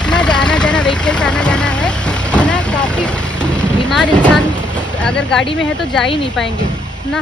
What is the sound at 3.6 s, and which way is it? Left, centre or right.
Vehicle, centre.